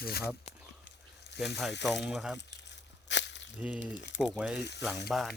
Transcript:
ดูครับ เป็นไผ่ตรงนะครับ ที่ปลูกไว้หลังบ้าน